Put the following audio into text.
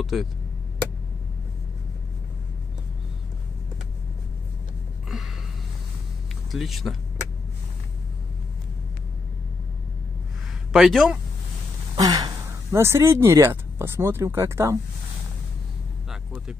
Работает. Отлично. Пойдем на средний ряд. Посмотрим, как там. Так, вот и